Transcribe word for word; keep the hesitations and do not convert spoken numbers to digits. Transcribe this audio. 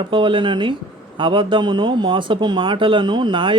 చెరపవలెనని అబద్ధమును మోసపు మాటలను నా.